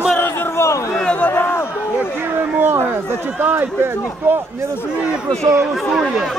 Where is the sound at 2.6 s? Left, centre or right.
Right.